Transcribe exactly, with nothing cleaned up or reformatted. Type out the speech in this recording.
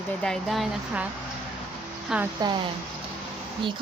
ใด ๆ ได้นะคะ หากแต่มี